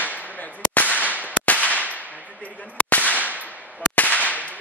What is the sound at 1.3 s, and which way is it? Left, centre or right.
Firecracker, left.